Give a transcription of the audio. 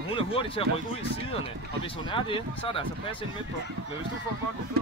Hun er hurtig til at rykke ud i siderne, og hvis hun er det, så er der altså plads ind midt på. Men hvis du får bolden.